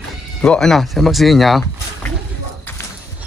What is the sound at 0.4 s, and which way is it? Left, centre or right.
Speech, centre.